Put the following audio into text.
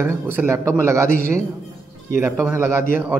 उसे लैपटॉप में लगा दीजिए। ये लैपटॉप मैंने लगा दिया और।